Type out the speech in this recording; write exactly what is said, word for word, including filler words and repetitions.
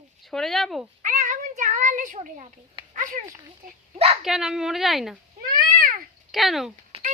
সরে যাব? আরে আগুন জ্বালালে সরে যাবে। আসলে কেন আমি মরে যাই না? না। কেন?